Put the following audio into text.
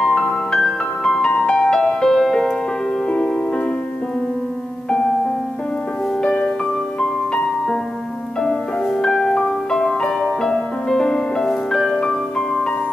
(no speech)